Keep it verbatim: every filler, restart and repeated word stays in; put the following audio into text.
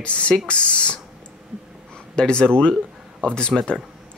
Six. That is the rule of this method.